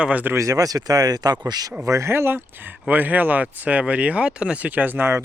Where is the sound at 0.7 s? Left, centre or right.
Right.